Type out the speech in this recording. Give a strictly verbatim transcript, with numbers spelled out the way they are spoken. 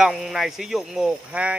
Dòng này sử dụng một, hai.